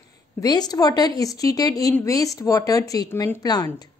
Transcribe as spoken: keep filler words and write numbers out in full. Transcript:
Wastewater is treated in wastewater treatment plant.